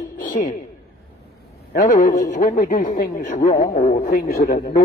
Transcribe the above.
sin? In other words, it's when we do things wrong or things that are